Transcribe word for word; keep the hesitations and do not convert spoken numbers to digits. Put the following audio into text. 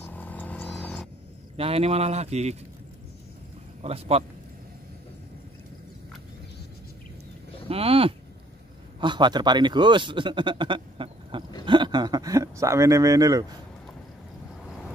Ya ini malah lagi oleh spot. Hmm. Wah, wajar pari ini, Gus. Sak mene-mene lho.